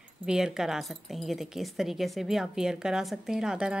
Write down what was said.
Where करा सकते हैं। ये देखिए इस तरीके से भी आप वेयर करा सकते हैं राधा रानी।